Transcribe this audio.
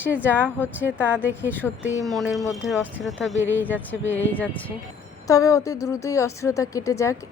যা হচ্ছে তা দেখে সত্যিই মনের মধ্যে অস্থিরতা বেড়েই যাচ্ছে, বেড়েই যাচ্ছে। তবে অতি দ্রুতই অস্থিরতা কেটে যাক।